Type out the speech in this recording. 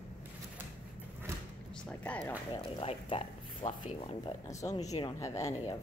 It's like, I don't really like that fluffy one, but as long as you don't have any of